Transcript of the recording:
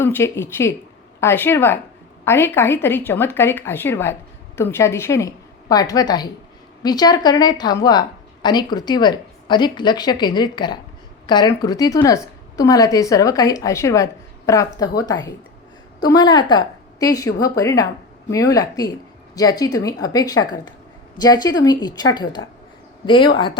तुमचे इच्छित आशीर्वाद आणि काहीतरी चमत्कारिक आशीर्वाद तुमच्या दिशेने पाठवत आहे. विचार करणे थांबवा आणि कृतीवर अधिक लक्ष केंद्रित करा, कारण कृतीतूनच तुम्हाला ते सर्व काही आशीर्वाद प्राप्त होत आहेत. तुम्हाला आता ते शुभ परिणाम मिळू लागतील ज्याची तुम्ही अपेक्षा करता, ज्याची तुम्ही इच्छा ठेवता. देव आता.